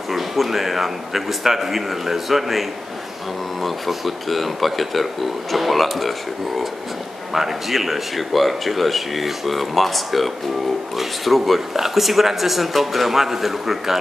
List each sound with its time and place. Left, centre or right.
0.1 s speech: centre
3.6 s speech: centre